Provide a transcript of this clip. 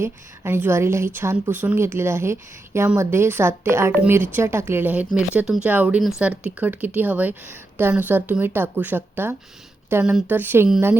आणि ज्वारीलाही छान पुसून घेतलेलं आहे. यामध्ये 7 ते 8 मिरच्या टाकलेल्या आहेत. मिरच्या तुमच्या आवडीनुसार तिखट किती हवं आहे त्यानुसार तुम्ही टाकू शकता. त्यानंतर शेंगदाणे.